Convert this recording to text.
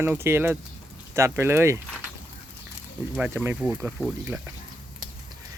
โอเคแล้ว จัดไปเลย ว่าจะไม่พูดก็พูดอีกแล้ว